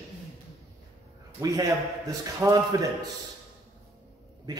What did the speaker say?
We have this confidence.